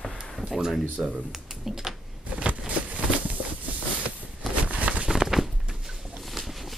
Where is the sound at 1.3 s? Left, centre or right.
Centre.